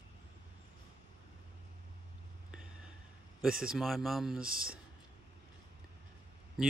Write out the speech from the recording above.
This is my mum's new